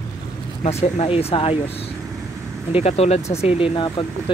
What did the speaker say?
Maisaayos. Hindi katulad sa sili na pag ito.